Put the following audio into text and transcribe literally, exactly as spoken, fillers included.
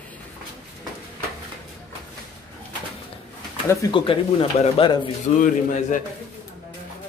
Alafu iko karibu na barabara vizuri mazee.